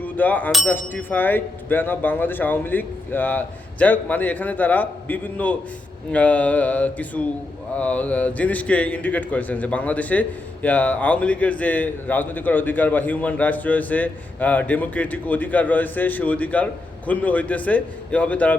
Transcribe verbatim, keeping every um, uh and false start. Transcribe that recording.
To the unjustified ban of Bangladesh Awami League. যাই হোক, মানে এখানে তারা বিভিন্ন আহ, কিছু আহ, জিনিসকে ইন্ডিকেট করেছেন যে বাংলাদেশে আহ, আওয়ামী লীগের যে রাজনৈতিক করার অধিকার বা হিউম্যান রাইটস রয়েছে, ডেমোক্রেটিক অধিকার রয়েছে, সে অধিকার ক্ষুণ্ণ হইতেছে। এভাবে তারা।